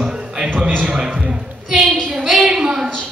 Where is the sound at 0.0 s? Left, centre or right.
Right.